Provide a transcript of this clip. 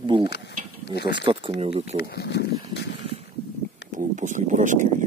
Был вот остатками вот этого после брашки, видимо.